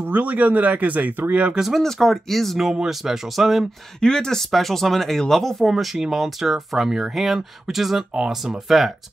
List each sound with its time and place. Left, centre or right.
0.0 s speech: right
1.8 s speech: centre
2.7 s speech: centre
4.0 s speech: centre